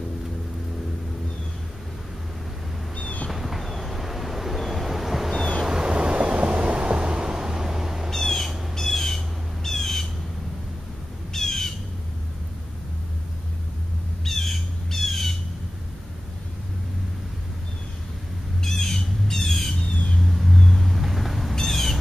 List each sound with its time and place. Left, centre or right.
3.3 s vehicle: centre
5.7 s a sound: right
8.1 s bird: centre
8.7 s squawk: centre
11.3 s squawk: centre
14.2 s squawk: centre
18.6 s squawk: centre
20.2 s cat: centre